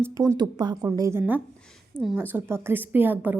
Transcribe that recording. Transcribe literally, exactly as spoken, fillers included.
Spoon ತುಪ್ಪ ಹಾಕ್ಕೊಂಡು ಇದನ್ನು ಸ್ವಲ್ಪ ಕ್ರಿಸ್ಪಿಯಾಗಿ ಬರೋ.